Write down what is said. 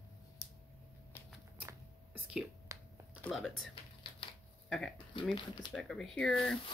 It's cute. I love it. Okay, let me put this back over here.